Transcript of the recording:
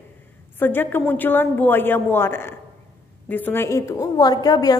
Sejak kemunculan buaya muara di sungai itu, warga biasa